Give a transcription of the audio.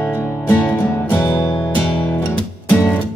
(no speech)